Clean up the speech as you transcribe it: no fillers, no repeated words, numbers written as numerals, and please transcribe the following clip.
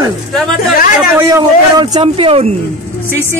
Salamat. Ito po yung overall champion. Sisi.